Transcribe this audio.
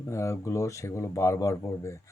গুলো সেগুলো বারবার পড়বে।